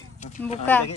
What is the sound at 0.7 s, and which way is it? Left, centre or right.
Speech, centre.